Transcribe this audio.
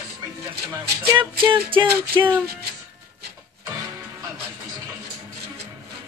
Jump, jump, jump, jump.